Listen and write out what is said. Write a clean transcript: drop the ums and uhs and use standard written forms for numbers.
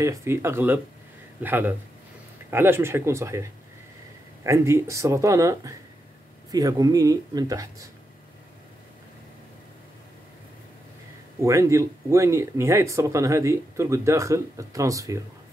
في أغلب الحالات. علاش مش حيكون صحيح؟ عندي السبطانه فيها قميني من تحت، وعندي وين نهاية السبطانه هذه ترقد داخل ال transfer.